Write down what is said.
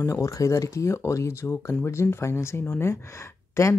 और ख़रीदारी की है। और ये जो कन्वर्जेंट फाइनेंस है इन्होंने 10